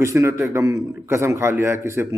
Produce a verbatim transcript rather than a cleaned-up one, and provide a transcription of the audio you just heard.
किसी ने तो एकदम कसम खा लिया है कि सिर्फ।